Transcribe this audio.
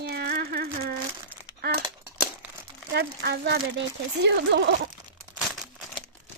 Ya. Ah. Zaten az daha bebeği kesiyordum.